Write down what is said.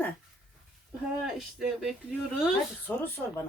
Ha işte bekliyoruz. Hadi soru sor bana.